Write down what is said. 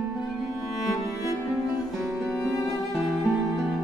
(no speech)